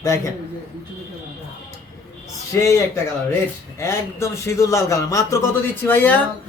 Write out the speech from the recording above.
দেখেন সেই একটা কালার, রেড, একদম সিঁদুর লাল কালার। মাত্র কত দিচ্ছি ভাইয়া?